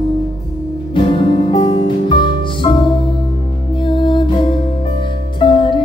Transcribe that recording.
소녀는.